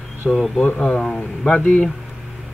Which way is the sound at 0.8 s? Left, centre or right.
Left.